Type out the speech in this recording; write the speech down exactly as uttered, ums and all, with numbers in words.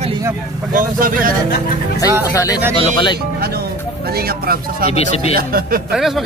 Kalingap. Pag Oh, sabi nga Ay, kasali sa Kalokalike. Ano, Kalingap Rab, sasama A B S C B N. Ay, mas.